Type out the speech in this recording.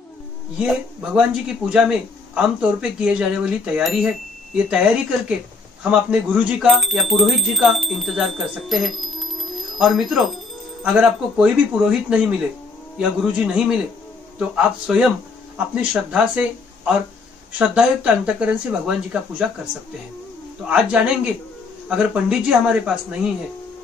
ये भगवान जी की पूजा में आमतौर पे किए जाने वाली तैयारी है। ये तैयारी करके हम अपने गुरुजी का या पुरोहित जी का इंतजार कर सकते हैं। और मित्रों, अगर आपको कोई भी पुरोहित नहीं मिले या गुरुजी नहीं मिले तो आप स्वयं अपनी श्रद्धा से और श्रद्धायुक्त अंतःकरण से भगवान जी का पूजा कर सकते हैं। तो आज जानेंगे, अगर पंडित जी हमारे पास नहीं है।